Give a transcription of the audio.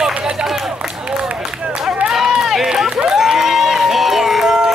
All right.